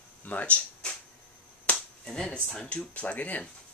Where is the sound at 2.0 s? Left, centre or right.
Centre.